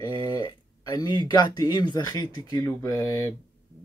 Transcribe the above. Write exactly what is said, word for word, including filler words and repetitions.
אני הגעתי, אם זכיתי כאילו ב...